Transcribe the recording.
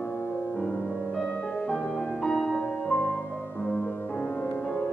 (no speech)